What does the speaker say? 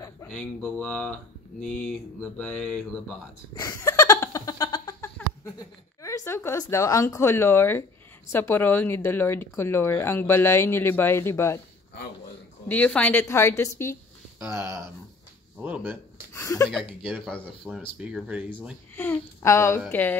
Ang balay ni Libay Libat. You were so close though. Ang kolor sa parol ni Dolor de Color. Ang balay ni Libay Libat. I wasn't close. Do you find it hard to speak? A little bit. I think I could get it if I was a fluent speaker pretty easily. Oh, okay.